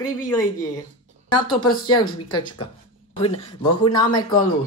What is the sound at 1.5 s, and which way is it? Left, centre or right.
Speech, centre.